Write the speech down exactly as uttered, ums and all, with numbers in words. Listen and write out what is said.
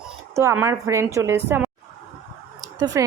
তো আমার ফ্রেন্ড চলে এসেছে। আমার তো ফ্রেন্ড।